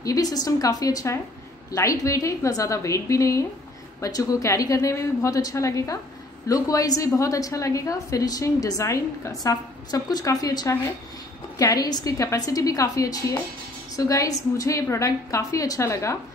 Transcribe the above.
ये भी सिस्टम काफ़ी अच्छा है, लाइट वेट है, इतना ज़्यादा वेट भी नहीं है, बच्चों को कैरी करने में भी बहुत अच्छा लगेगा, लुक वाइज भी बहुत अच्छा लगेगा, फिनिशिंग, डिज़ाइन सब कुछ काफ़ी अच्छा है, कैरी इसकी कैपेसिटी भी काफ़ी अच्छी है। सो गाइज, मुझे ये प्रोडक्ट काफ़ी अच्छा लगा।